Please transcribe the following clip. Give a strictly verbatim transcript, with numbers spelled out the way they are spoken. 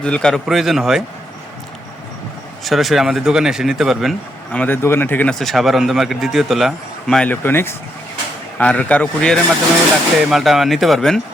যদি কারো প্রয়োজন হয়, সরাসরি আমাদের দোকানে এসে নিতে পারবেন। আমাদের দোকানের ঠিকানা আছে সাভার অন্ধ মার্কেট, দ্বিতীয় তলা, মা ইলেকট্রনিক্স। আর কারো কুরিয়ারের মাধ্যমে লাগলে মালটা নিতে পারবেন।